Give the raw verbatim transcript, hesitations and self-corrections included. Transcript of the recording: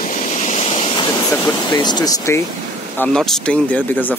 It's a good place to stay. I'm not staying there because the